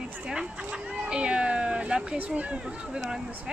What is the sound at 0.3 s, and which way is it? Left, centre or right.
Cat, centre.